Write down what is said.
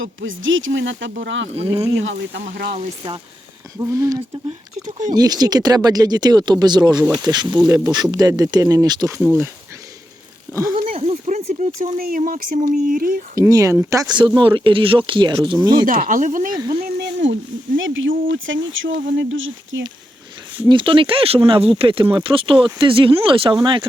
Щоб з дітьми на таборах вони бігали, там гралися. Бо вони у нас так, ти такий Їх тільки треба для дітей ото безрожувати, щоб були, бо щоб де дитини не штовхнули. Ну вони, ну в принципі, оце у неї максимум її ріг. Ні, ну так все одно ріжок є, розумієте? Ну да, але вони не, ну, не б'ються, нічого, вони дуже такі. Ніхто не каже, що вона влупити може, просто ти зігнулася, а вона якраз.